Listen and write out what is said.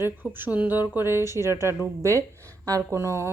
খুব সুন্দর করে শিরাটা ডুববে, আর কোনো